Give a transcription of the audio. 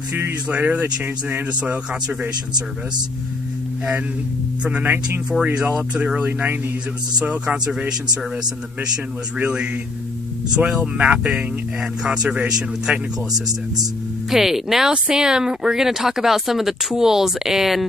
A few years later, they changed the name to Soil Conservation Service. And from the 1940s all up to the early 90s, it was the Soil Conservation Service, and the mission was really soil mapping and conservation with technical assistance. Okay, now Sam, we're going to talk about some of the tools and